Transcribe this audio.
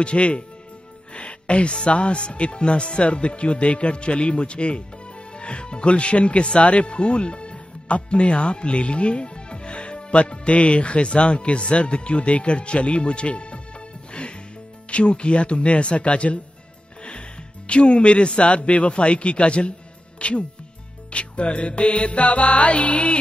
मुझे एहसास इतना सर्द क्यों देकर चली मुझे। गुलशन के सारे फूल अपने आप ले लिए, पत्ते खिजां के जर्द क्यों देकर चली मुझे। क्यों किया तुमने ऐसा काजल, क्यों मेरे साथ बेवफाई की काजल, क्यों क्यों? दर्द दवाई।